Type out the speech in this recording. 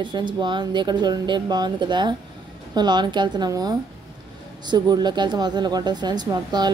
Friends, బాగుంది. ఇక్కడ చూడండి బాగుంది కదా. సో లోనికి వెళ్తున్నాము. సో గుడిలోకి వెళ్తే మొత్తం ఇలా ఉంటుంది ఫ్రెండ్స్. మొత్తం.